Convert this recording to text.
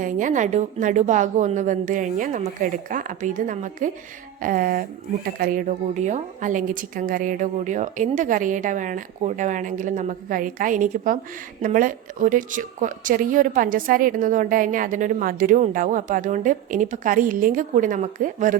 കഴിഞ്ഞാൽ നടുഭാഗം ഒന്ന് വെന്ത് കഴിഞ്ഞാൽ നമുക്ക് എടുക്കാം. അപ്പോൾ ഇത് നമുക്ക് മുട്ടക്കറിയുടെ കൂടിയോ അല്ലെങ്കിൽ ചിക്കൻ കറിയുടെ കൂടിയോ എന്ത് കറിയുടെ കൂടെ വേണമെങ്കിലും നമുക്ക് കഴിക്കാം. എനിക്കിപ്പം നമ്മൾ ഒരു ചെറിയൊരു പഞ്ചസാര ഇടുന്നത് കൊണ്ട് തന്നെ അതിനൊരു മധുരവും ഉണ്ടാവും. അപ്പോൾ അതുകൊണ്ട് ഇനിയിപ്പോൾ കറി ഇല്ലെങ്കിൽ കൂടി നമുക്ക് വെറുതെ.